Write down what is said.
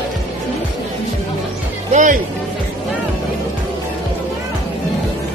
Nine.